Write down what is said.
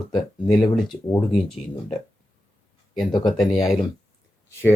നിലവിളിച്ച് ഓടുകയും ചെയ്യുന്നുണ്ട്. എന്തൊക്കെ തന്നെയായാലും.